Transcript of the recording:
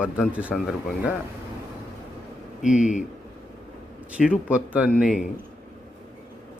వర్ధంతి సందర్భంగా ఈ చిరు పొత్తాన్ని.